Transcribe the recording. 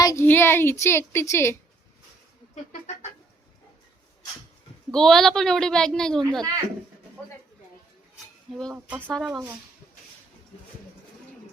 Bag ही आहे हिची एकटीची. गोव्याला पण एवढी बॅग नाही घेऊन जात. हे बघा, पसारा बघा.